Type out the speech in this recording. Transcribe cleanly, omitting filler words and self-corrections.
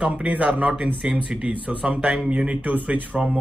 Companies are not in same cities, so sometimes you need to switch from